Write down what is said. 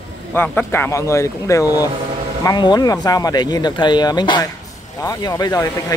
Vâng, tất cả mọi người thì cũng đều mong muốn làm sao mà để nhìn được thầy Minh Tuệ. Đó, nhưng mà bây giờ thì tình hình.